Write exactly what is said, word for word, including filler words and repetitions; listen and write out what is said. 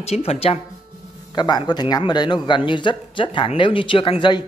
chín phần trăm. Các bạn có thể ngắm ở đây nó gần như rất rất thẳng nếu như chưa căng dây.